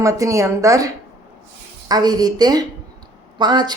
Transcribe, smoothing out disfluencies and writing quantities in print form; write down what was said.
મથની અંદર આવી રીતે 5.